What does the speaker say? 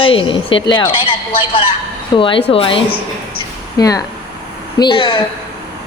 ย นี่เสร็จแล้ว ได้ละ สวยบ่ล่ะ สวย สวย เนี่ย มี เออ